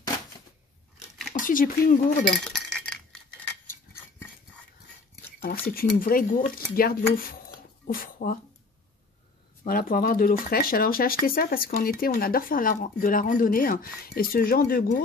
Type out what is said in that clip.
Ensuite, j'ai pris une gourde. Alors, c'est une vraie gourde qui garde l'eau au froid. Voilà, pour avoir de l'eau fraîche. Alors, j'ai acheté ça parce qu'en été, on adore faire de la randonnée, hein. Et ce genre de gourde,